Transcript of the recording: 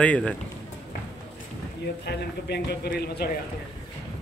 सही हो त। यो थाइल्यान्डको ब्याङ्ककको रेलमा चढेको जस्तो।